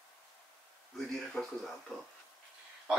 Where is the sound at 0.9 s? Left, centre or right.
Centre.